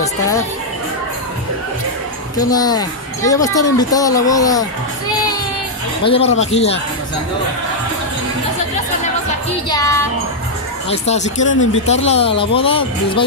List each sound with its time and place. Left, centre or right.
2.3 s speech: centre
6.0 s speech: centre
9.7 s music: centre
10.9 s speech: left